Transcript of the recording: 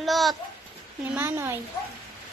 Lot ni Manoy.